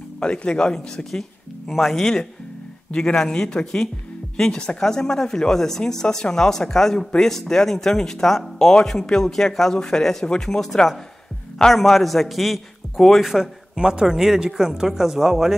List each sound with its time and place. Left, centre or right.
0.2 s a man's voice: left; by 13.3 s centre
13.3 s speech: centre